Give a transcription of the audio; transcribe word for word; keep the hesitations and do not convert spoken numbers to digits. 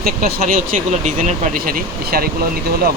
প্রত্যেকটা শাড়ি হচ্ছে এগুলো ডিজাইনের পাটি শাড়ি। এই শাড়িগুলো নিতে হলে।